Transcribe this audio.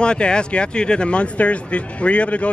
I wanted to ask you, after you did the Munsters, were you able to go